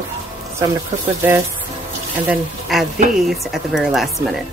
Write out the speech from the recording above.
So I'm gonna cook with this and then add these at the very last minute.